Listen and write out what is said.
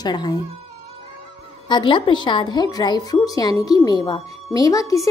चढ़ाएं। अगला प्रसाद है dry fruits यानी कि मेवा। मेवा किसे